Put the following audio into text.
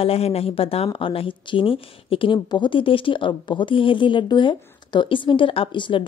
है, ना ही बादाम और ना ही चीनी, लेकिन ये बहुत ही टेस्टी और बहुत ही हेल्दी लड्डू है। तो इस विंटर आप इस लड्डू